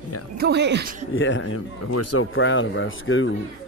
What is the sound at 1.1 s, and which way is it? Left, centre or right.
Speech, left.